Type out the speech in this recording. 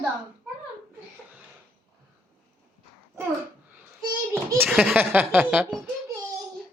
Tamam.